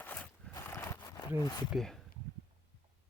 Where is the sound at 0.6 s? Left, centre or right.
Left.